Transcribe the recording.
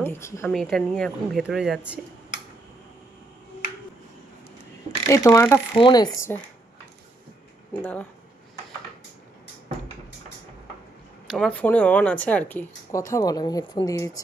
দেখি। আমি এটা নিয়ে এখন ভেতরে যাচ্ছি। এই তোমার একটা ফোন এসছে, দাঁড়া, আমার ফোনে অন আছে আর কি, কথা বলো, আমি হেডফোন দিয়ে দিচ্ছি।